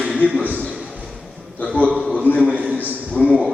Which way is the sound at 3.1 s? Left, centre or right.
Left.